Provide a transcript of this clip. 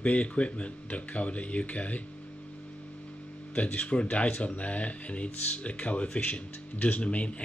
Beequipment.co.uk. They just put a date on there and it's a coefficient. It doesn't mean